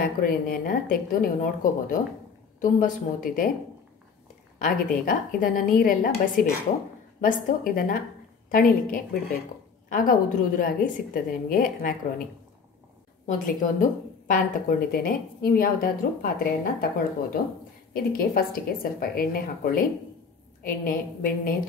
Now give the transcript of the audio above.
ಮ್ಯಾಕ್ರೋನಿಯನ್ನು ತೆಗೆದು ನೀವು ನೋಡ್ಕೋಬೋದು, ತುಂಬ ಸ್ಮೂತ್ ಇದೆ, ಆಗಿದೆ. ಈಗ ಇದನ್ನು ನೀರೆಲ್ಲ ಬಸಿಬೇಕು. ಬಸಿದು ಇದನ್ನು ತಣಿಲಿಕ್ಕೆ ಬಿಡಬೇಕು. ಆಗ ಉದುರು ಉದುರಾಗಿ ಸಿಗ್ತದೆ ನಿಮಗೆ ಮ್ಯಾಕ್ರೋನಿ. ಮೊದಲಿಗೆ ಒಂದು ಪ್ಯಾನ್ ತಗೊಂಡಿದ್ದೇನೆ. ನೀವು ಯಾವುದಾದ್ರೂ ಪಾತ್ರೆಯನ್ನು ತಗೊಳ್ಬೋದು. ಇದಕ್ಕೆ ಫಸ್ಟಿಗೆ ಸ್ವಲ್ಪ ಎಣ್ಣೆ ಹಾಕ್ಕೊಳ್ಳಿ. ಎಣ್ಣೆ, ಬೆಣ್ಣೆ.